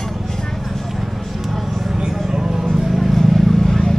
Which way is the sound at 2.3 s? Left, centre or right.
Centre.